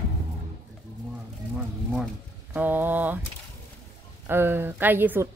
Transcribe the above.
ม่อนม่อนม่อน อ๋อ เออ ใกล้ที่สุด